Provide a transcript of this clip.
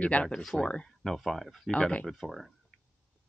You got up at 4. No, 5. You got up at 4.